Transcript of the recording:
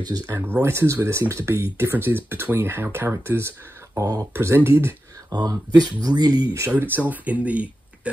And writers, where there seems to be differences between how characters are presented. This really showed itself in the